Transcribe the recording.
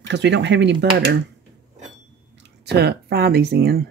Because we don't have any butter to fry these in.